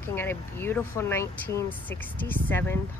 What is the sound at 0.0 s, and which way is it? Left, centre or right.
Speech, centre.